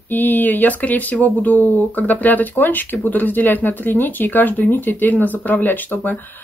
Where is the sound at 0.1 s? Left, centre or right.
Left.